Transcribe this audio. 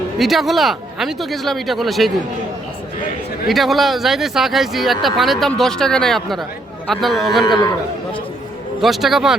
ইটাখোলা, আমি তো গেছিলাম ইটাখোলা সেই দিন। ইটাখোলা যাইতে চা খাইছি, একটা পানের দাম 10 টাকা নেয় আপনার ওখানকার লোকেরা 10 টাকা পান।